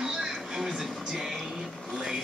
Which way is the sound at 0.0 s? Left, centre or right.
Centre.